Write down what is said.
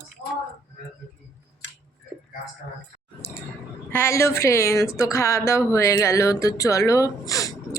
Hello friends, তো খাওয়া দাওয়া হয়ে গেল, তো চলো।